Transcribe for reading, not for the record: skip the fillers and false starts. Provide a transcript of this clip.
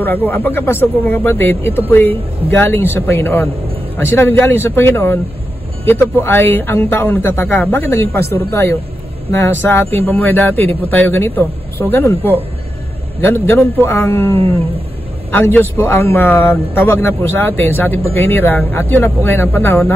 Ako. Ang pagkapastor ko, mga kapatid, ito po'y galing sa Panginoon. Ang sinabing galing sa Panginoon, ito po ay ang taong nagtataka, bakit naging pastor tayo? Na sa ating pamuhay dati, hindi po tayo ganito. So, ganun po. Ganun po ang Diyos po ang magtawag na po sa atin, sa ating pagkahinirang, at yun na po ngayon ang panahon na